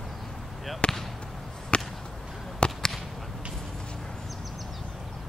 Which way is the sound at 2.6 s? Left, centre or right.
Left.